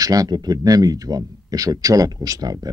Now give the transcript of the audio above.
Látod, hogy nem így van, és hogy csalatkoztál benne.